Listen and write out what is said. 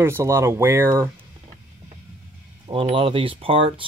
There's a lot of wear on a lot of these parts.